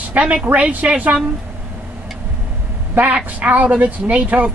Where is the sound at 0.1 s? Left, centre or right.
Right.